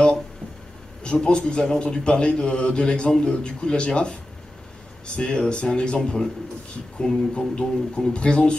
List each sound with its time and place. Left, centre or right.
1.0 s a man's voice: left
7.0 s a man's voice: left